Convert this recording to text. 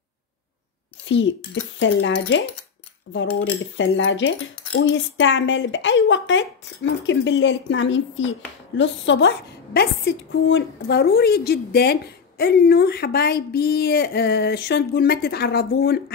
فيه بالثلاجة، ضروري بالثلاجة، ويستعمل بأي وقت، ممكن بالليل تنامين فيه للصبح، بس تكون ضروري جدا انه حبايبي شلون تقول ما تتعرضون.